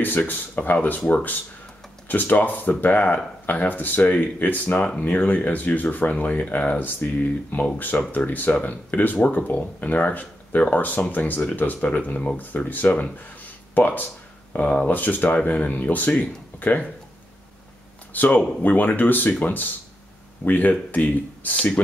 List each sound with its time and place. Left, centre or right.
0.3 s speech: left
13.7 s speech: left
14.5 s speech: left
14.9 s speech: left
15.2 s speech: left
18.1 s speech: left